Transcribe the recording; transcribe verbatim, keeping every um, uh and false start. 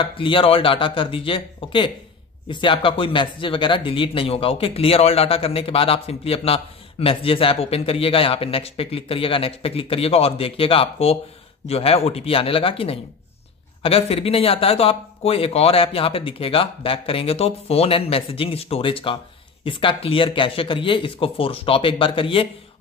Clear all data कर दीजिए। Okay, इससे आपका कोई मैसेज वगैरह डिलीट नहीं होगा। Okay, clear all data करने के बाद आप सिंपली अपना messages app open करिएगा, यहाँ पे नेक्स्ट पे क्लिक करिएगा, नेक्स्ट पे क्लिक करिएगा और देखिएगा आपको जो है O T P आने लगा कि नहीं। अगर फिर भी नहीं आता है तो आपको एक और ऐप यहाँ पे दिखेगा, बैक करेंगे तो phone and messaging storage का, इसका क्लियर कैशे करिए, इसको फोर स्टॉप एक बार करिए।